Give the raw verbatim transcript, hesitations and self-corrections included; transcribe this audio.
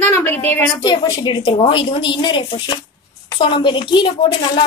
தான் நம்மளுக்கு தேவையான A four sheet எடுத்துருக்கோம். இது வந்து inner A four sheet. So நம்ம இதை கீழே போட்டு நல்லா.